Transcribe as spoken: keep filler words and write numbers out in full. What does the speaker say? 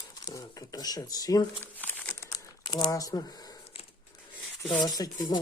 А, тут ще ці. Класно. Досить.